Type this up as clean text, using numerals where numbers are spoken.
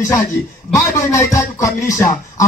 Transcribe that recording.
Bado inahitaji kukamilisha.